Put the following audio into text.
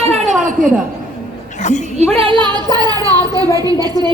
ആരാണ് വളർത്തിയത്? ഇവിടെയുള്ള ആൾക്കാരാണ് RK wedding destination.